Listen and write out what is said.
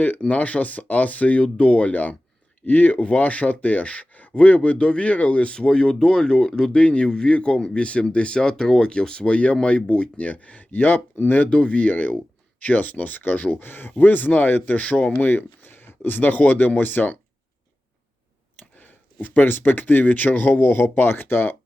Наша з Асею доля. І ваша теж. Ви би довірили свою долю людині віком 80 років, своє майбутнє? Я б не довірив, чесно скажу. Ви знаєте, що ми знаходимося в перспективі чергового пакта.